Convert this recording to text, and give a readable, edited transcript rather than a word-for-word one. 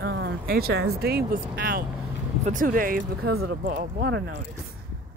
HISD was out for 2 days because of the boiled water notice.